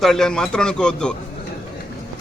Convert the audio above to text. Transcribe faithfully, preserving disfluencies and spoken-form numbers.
అని మాత్రం అనుకోవద్దు.